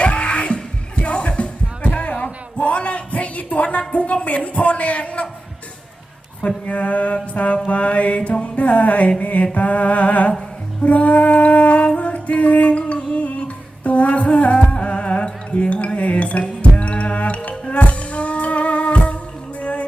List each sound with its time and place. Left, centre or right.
0.0 s music: left
6.7 s mantra: left
8.6 s mantra: left
10.8 s a sound: left
11.9 s music: left